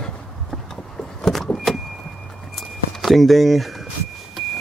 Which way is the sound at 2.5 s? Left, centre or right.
Centre.